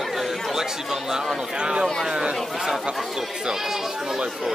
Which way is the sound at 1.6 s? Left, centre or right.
Right.